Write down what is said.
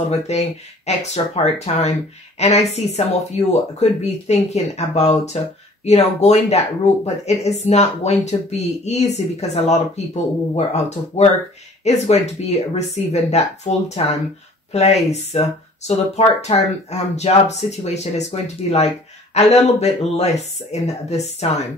Of a thing, extra part-time. And I see some of you could be thinking about, you know, going that route, but it is not going to be easy because a lot of people who were out of work is going to be receiving that full-time place. So the part-time job situation is going to be like a little bit less in this time.